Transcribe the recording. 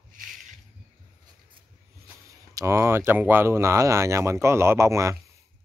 Đó, trăm hoa đua nở à, nhà mình có loại bông à.